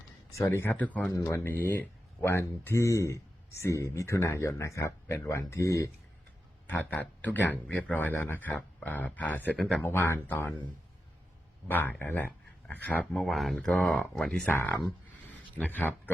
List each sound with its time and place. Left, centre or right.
0.3 s speech: left
0.8 s speech: left
1.1 s speech: left
1.5 s speech: left
6.7 s speech: left
11.7 s speech: left
13.2 s speech: centre
14.4 s speech: left